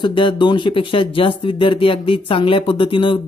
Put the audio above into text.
सध्या 200 पेक्षा जास्त विद्यार्थी अगदी चांगल्या पद्धतीनं.